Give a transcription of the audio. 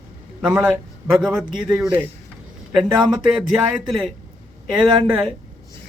നമ്മൾ ഭഗവത്ഗീതയുടെ രണ്ടാമത്തെ അധ്യായത്തിലെ ഏതാണ്ട്